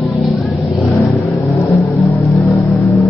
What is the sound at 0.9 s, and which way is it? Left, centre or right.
Vehicle, left.